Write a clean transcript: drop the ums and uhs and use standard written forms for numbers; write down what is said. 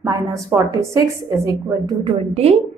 minus 46 is equal to 20.